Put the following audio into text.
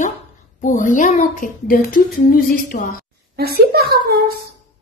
Pour rien manquer de toutes nos histoires. Merci par avance.